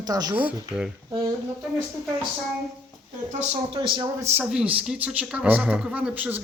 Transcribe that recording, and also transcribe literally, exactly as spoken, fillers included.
Cmentarzu. Super. E, Natomiast tutaj są, e, to są, to jest jałowiec sawiński, co ciekawe Aha. zaatakowany przez